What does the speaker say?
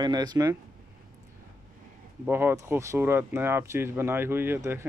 है इसमें बहुत खूबसूरत नायाब चीज़ बनाई हुई है। देखें।